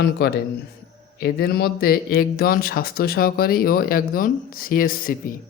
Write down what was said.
করেন। এদের মধ্যে একজন স্বাস্থ্য সহকারী ও একজন সিএসসিপি।